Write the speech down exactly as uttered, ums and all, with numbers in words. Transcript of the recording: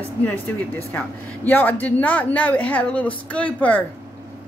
You know, still get a discount. Y'all, I did not know it had a little scooper.